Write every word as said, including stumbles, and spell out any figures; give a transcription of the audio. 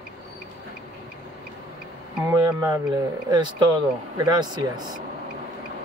Muy amable, es todo, gracias.